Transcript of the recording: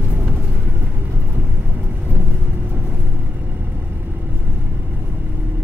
(no speech)